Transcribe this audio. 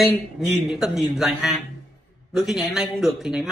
Nên nhìn những tầm nhìn dài hạn, đôi khi ngày hôm nay không được thì ngày mai.